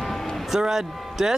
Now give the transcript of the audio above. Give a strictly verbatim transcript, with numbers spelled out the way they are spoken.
The red disc.